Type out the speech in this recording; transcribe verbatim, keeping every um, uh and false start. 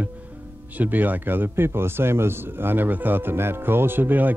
Should be like other people, the same as I never thought that Nat Cole should be like.